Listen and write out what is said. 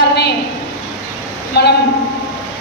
గారిని మనం.